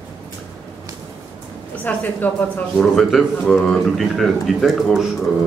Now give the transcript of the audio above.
Այս հարցի հետ կապված հարց։ Որովհետև դուք ինքներդ գիտեք, որ